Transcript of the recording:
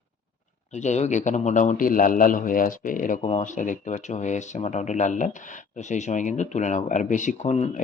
তো যাই হোক, এখানে মোটামুটি লাল লাল হয়ে আসবে, এরকম অবস্থায় দেখতে পাচ্ছ হয়ে এসছে মোটামুটি লাল লাল। তো সেই সময় কিন্তু তুলে নেবো। আর বেশিক্ষণ